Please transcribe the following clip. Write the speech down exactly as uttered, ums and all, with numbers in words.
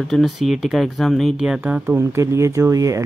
ने सी E T का exam नहीं दिया था तो उनके लिए जो ये।